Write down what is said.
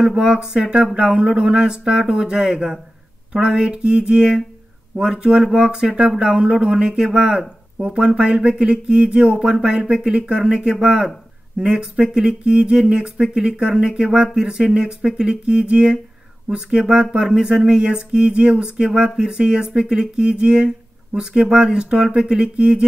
Box setup download होना start हो जाएगा। थोड़ा वेट कीजिए। Virtual box setup download होने के बाद ओपन फाइल पे क्लिक कीजिए। ओपन फाइल पे क्लिक करने के बाद नेक्स्ट पे क्लिक कीजिए। नेक्स्ट पे क्लिक करने के बाद फिर से नेक्स्ट पे क्लिक कीजिए। उसके बाद परमिशन में यस कीजिए। उसके बाद फिर से यस पे क्लिक कीजिए। उसके बाद इंस्टॉल पे क्लिक कीजिए।